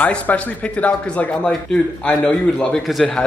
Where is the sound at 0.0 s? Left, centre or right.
Left.